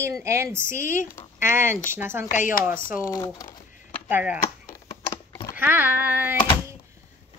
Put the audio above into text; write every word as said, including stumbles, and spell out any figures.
And si Ange. Nasaan kayo? So, tara. Hi!